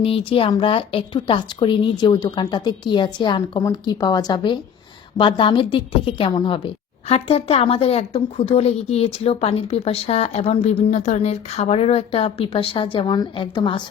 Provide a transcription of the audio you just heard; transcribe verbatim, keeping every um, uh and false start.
নেই যে আমরা একটু টাচ করিনি যে ওই দোকানটাতে কি আছে, আনকমন কি পাওয়া যাবে বা দামের দিক থেকে কেমন হবে। হাঁটতে হাঁটতে আমাদের একদম ক্ষুধেও লেগে গিয়েছিল, পানির পিপাসা এবং বিভিন্ন ধরনের খাবারেরও একটা পিপাসা, যেমন একদম।